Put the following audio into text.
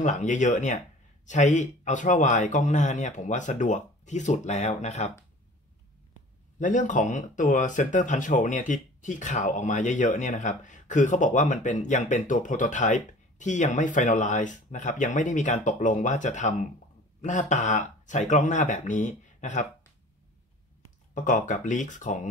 หลังเยอะๆเนี่ยใช้ Ultra Wide กล้องหน้าเนี่ยผมว่าสะดวกที่สุดแล้วนะครับ และเรื่องของตัว Center Punch Hole เนี่ยที่ข่าวออกมาเยอะๆเนี่ยนะครับ คือเขาบอกว่ามันยังเป็นตัว prototype ที่ยังไม่ finalize นะครับ ยังไม่ได้มีการตกลงว่าจะทำ หน้าตาใส่กล้องหน้าแบบนี้นะครับ ประกอบกับ leaks ของ